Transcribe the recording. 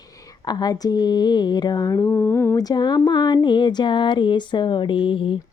આજે રણુજામાને જારે સડે.